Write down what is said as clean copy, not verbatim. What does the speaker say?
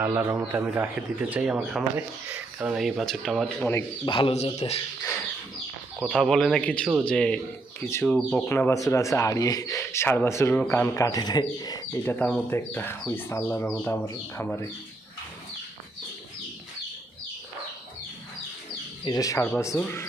আল্লাহর রহমতে আমি রাখে দিতে চাই আমার খামারে, কারণ এই বাছুরটা আমার অনেক ভালো জাতের। কথা বলে না কিছু, যে কিছু বকনা বাছুর আছে আড়িয়ে ষাঁড় বাছুরেরও কান কাটে দেয়, এটা তার মধ্যে একটা হয়েছে আল্লাহর রহমতে আমার খামারে। এটা ষাঁড় বাছুর।